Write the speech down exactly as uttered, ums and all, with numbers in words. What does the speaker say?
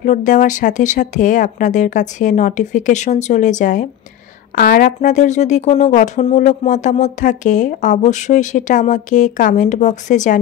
Upload দেওয়ার সাথে সাথে আপনাদের কাছে নোটিফিকেশন চলে যায়। আর আপনাদের যদি কোনো গঠনমূলক মতামত থাকে, অবশ্যই সেটা আমাকে কমেন্ট বক্সে জানিয়ে।